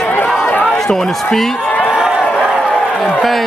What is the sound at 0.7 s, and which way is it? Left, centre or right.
Speech, centre.